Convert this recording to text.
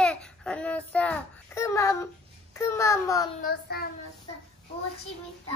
あのさ、くまモンのさ、帽子みたい。